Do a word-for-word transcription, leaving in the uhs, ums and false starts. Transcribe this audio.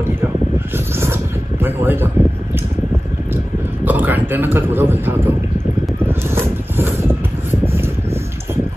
底料，没什么味道，口感跟那个土豆粉差不多。